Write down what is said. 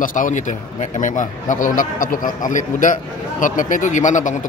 Tahun gitu ya, MMA. Nah, kalau untuk atlet muda, roadmapnya itu gimana, Bang, untuk